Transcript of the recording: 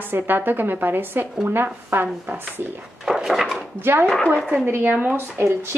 Acetato que me parece una fantasía. Ya después tendríamos el